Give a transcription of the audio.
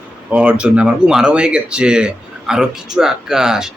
ওর জন্য আমার ঘুম আরাম হয়ে গেছে। আরো কিছু আকাশ।